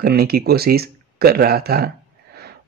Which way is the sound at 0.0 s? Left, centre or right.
Right.